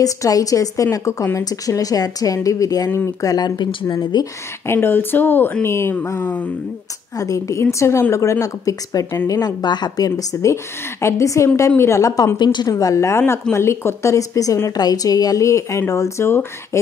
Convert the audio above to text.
Try చేస్తే నాకు comment సెక్షన్లో షేర్ చేయండి బిర్యానీ మీకు ఎలా అనిపించింది అనేది. అండ్ ఆల్సో అదేంటి ఇన్స్టాగ్రామ్లో కూడా నాకు పిక్స్ పెట్టండి, నాకు బాగా హ్యాపీ అనిపిస్తుంది. At the same time మీరు అలా పంపించడం వల్ల నాకు మళ్ళీ కొత్త రెసిపీస్ ఏమైనా ట్రై చేయాలి అండ్ ఆల్సో.